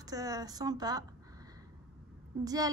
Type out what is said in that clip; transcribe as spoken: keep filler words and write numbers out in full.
Sympa. ديال.